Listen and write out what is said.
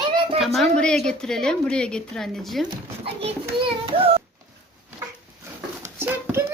Evet. Tamam, buraya getirelim. Buraya getir anneciğim. Getiriyorum. Çok güzel.